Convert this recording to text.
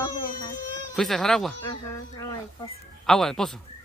¿Fuiste a dejar agua? Ajá, agua del pozo. Agua del pozo.